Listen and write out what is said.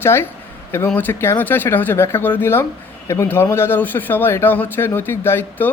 চাই এবং হচ্ছে কেন চাই সেটা হচ্ছে ব্যাখ্যা করে দিলাম। এবং ধর্ম যার যার উৎসব সবার, এটাও হচ্ছে নৈতিক দায়িত্ব।